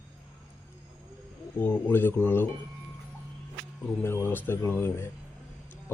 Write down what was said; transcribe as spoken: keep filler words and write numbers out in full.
ಉಳಿದುಕೊಳ್ಳಲು ರೂಮಿನ ವ್ಯವಸ್ಥೆಗಳು ಇವೆ.